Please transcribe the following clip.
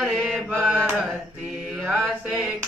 रे बरतिया से।